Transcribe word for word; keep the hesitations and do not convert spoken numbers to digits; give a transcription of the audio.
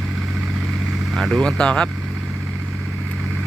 อ่าดูกันต่อครับ